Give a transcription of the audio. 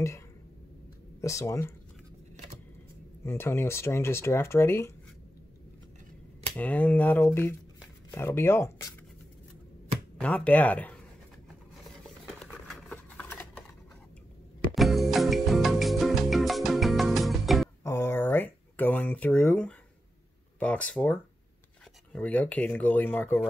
This one. Antonio Strange is draft ready. And that'll be all. Not bad. All right, going through box 4. Here we go. Kaiden Guhle, Marco